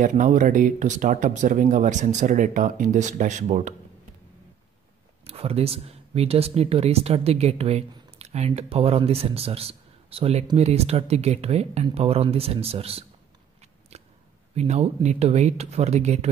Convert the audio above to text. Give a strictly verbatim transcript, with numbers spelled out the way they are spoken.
We are now ready to start observing our sensor data in this dashboard. For this, we just need to restart the gateway and power on the sensors. So let me restart the gateway and power on the sensors. We now need to wait for the gateway.